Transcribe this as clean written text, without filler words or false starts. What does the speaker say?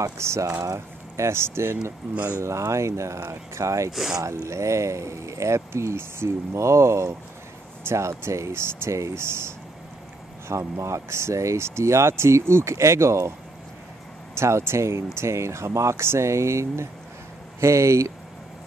Ἀμάξα ἐστιν μέλαινα καὶ καλή. Ἐπιθυμῶ ταύτης τῆς ἁμάξης, διότι οὐκ ἐγὼ ταύτην τὴν ἁμάξην ἡ.